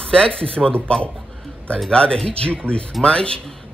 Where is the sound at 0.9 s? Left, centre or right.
Left.